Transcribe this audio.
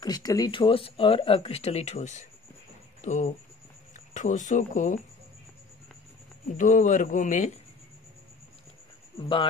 क्रिस्टली ठोस और अक्रिस्टली ठोस। तो ठोसों को दो वर्गों में बांट।